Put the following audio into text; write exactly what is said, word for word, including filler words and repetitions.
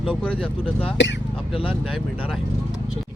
लवकरच यातून आता आपल्याला न्याय मिळणार आहे.